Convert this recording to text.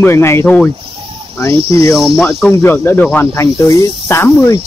10 ngày thôi. Đấy, thì mọi công việc đã được hoàn thành tới 80.